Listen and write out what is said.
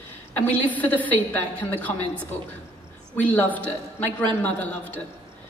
And we lived for the feedback and the comments book. We loved it. My grandmother loved it.